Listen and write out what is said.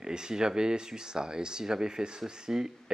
Et si j'avais su ça, et si j'avais fait ceci,